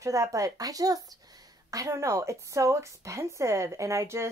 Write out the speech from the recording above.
that, but I don't know. It's so expensive, and